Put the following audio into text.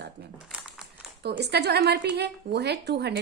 साथ में। तो इसका जो MRP है वो है 200।